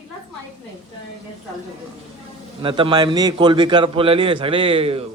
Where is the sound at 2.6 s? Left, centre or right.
Centre.